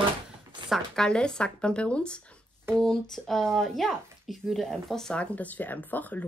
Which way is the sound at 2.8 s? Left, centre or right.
Centre.